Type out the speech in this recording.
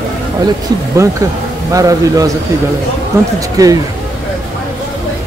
Olha que banca maravilhosa aqui, galera. Tanto de queijo.